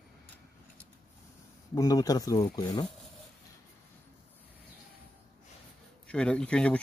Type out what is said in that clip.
Bunu da bu tarafa doğru koyalım. Şöyle ilk önce bu